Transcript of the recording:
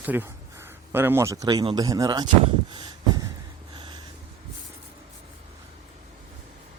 Переможе країну дегенератів.